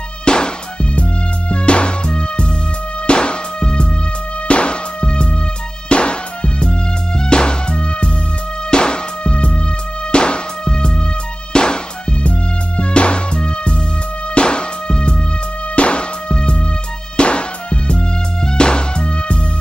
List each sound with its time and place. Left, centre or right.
0.2 s music: left
1.5 s music: left
2.0 s music: left